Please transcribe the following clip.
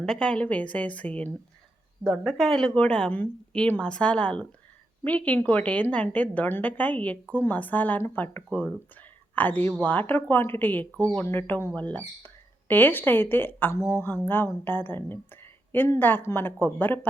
దొండకాయలు వేసేసేయండి. దొండకాయలు కూడా ఈ మసాలాలు మీకు ఇంకోటి ఏంటంటే దొండకాయ ఎక్కువ మసాలాను పట్టుకోదు. అది వాటర్ క్వాంటిటీ ఎక్కువ ఉండటం వల్ల టేస్ట్ అయితే అమోఘంగా ఉంటుందండి. ఇందాక మన కొబ్బరి.